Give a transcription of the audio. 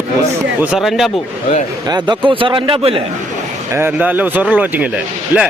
ഉസറന്റെ അബു. ഇതൊക്കെ ഉസറന്റെ അബു അല്ലേ? എന്തായാലും ഉസറുള്ള പറ്റിങ്ങല്ലേ അല്ലേ?